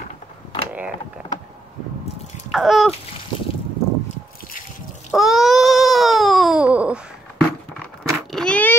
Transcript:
There we go. Oh! Oh!